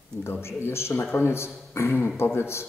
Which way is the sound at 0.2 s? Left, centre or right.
Left.